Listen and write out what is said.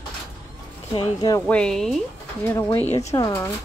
Okay, you gotta wait. You gotta wait your turn.